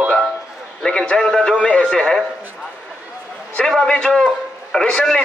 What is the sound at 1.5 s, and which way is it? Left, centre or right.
Speech, centre.